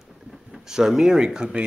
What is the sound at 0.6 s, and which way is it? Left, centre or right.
Speech, centre.